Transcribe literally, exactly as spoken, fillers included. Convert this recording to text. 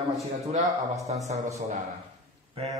Macinatura abbastanza grossolana.